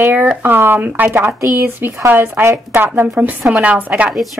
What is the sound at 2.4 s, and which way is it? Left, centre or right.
Speech, right.